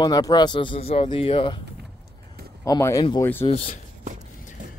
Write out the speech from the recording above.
One that processes all my invoices.